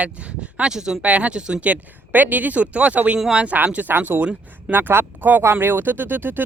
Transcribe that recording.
5.08 5.07 pace ดีที่สุดก็สวิงประมาณ 3.30 นะครับ ข้อความเร็วทึด